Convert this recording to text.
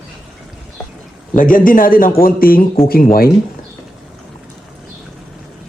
Lagyan din natin ng konting cooking wine.